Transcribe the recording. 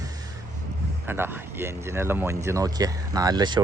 കണ്ടാ എഞ്ചിനെല്ലാം മൊഞ്ച് നോക്കിയേ. 4 ലക്ഷം.